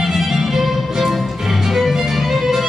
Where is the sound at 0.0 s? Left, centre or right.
Centre.